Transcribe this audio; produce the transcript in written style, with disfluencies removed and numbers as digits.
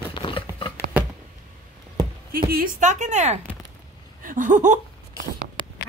Kiki, you stuck in there.